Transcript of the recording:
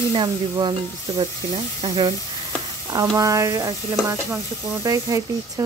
কি নাম দিব আমি বুঝতে পারছি না, কারণ আমার আসলে মাছ মাংস কোনোটাই খাইতে ইচ্ছা।